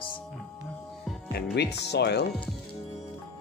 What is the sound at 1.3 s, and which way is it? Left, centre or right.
Speech, left.